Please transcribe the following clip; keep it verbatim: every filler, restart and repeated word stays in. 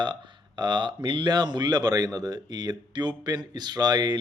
ആ, മില്ല മുല്ല പറയുന്നത് ഈ എത്യോപ്യൻ ഇസ്രായേൽ.